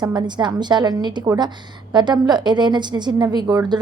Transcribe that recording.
సంబంధించిన అంశాలన్నిటి కూడా గతంలో ఏదైనా చిన్న చిన్నవి.